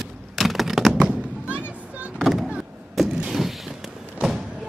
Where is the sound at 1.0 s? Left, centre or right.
Centre.